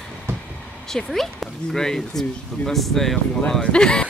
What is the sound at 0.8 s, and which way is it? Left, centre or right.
Speech, centre.